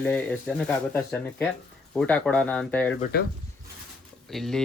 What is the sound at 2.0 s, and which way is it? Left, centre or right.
Speech, centre.